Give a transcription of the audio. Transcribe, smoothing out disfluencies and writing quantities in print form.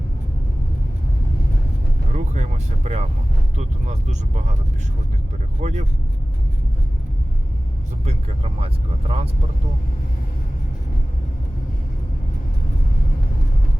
Рухаємося прямо. Тут у нас дуже багато пішохідних переходів, зупинка громадського транспорту.